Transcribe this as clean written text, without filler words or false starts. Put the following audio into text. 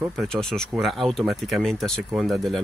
Perciò si oscura automaticamente a seconda della